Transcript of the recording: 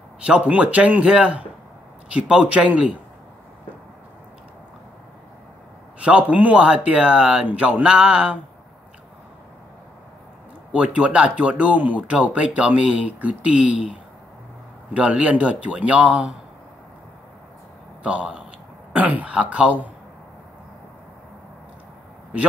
Xyov puas muaj tseeb thiab, tsis paub tseeb li. Xyov puas muaj hais tias ntsaum nab ua cua daj cua dub mus raug peb cov me kwv tij nrog liaj nrog cuam nyob tom hav khaub. Zoo.